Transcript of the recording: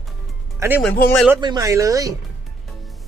อันนี้เหมือนพวงมาลัยรถใหม่ๆเลย